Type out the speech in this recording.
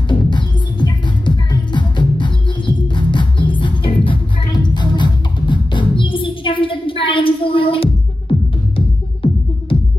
Music of the bright. Music of the bright. Music of the bright.